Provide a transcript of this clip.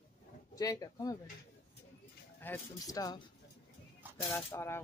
Jacob, come over here. I had some stuff that I thought I